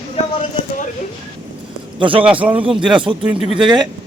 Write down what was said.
দর্শক আসসালামু আলাইকুম, দিনাজপুর তুহিন টিভি থেকে।